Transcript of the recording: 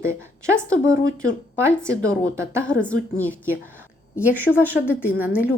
Часто беруть пальці до рота та гризуть нігті. Якщо ваша дитина не любить